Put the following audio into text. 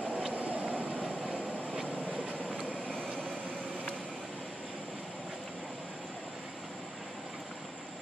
(no speech)